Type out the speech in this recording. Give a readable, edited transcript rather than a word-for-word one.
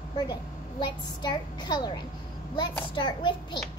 We're good. Let's start coloring. Let's start with pink.